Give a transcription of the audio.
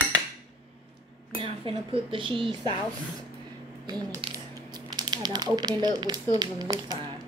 Now I'm finna put the cheese sauce in it. I done open it up with scissors this time.